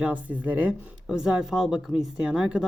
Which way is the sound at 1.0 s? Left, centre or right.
Centre.